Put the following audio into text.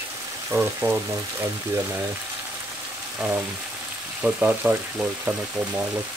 or a form of MDMA. But that's actually a chemical molecule.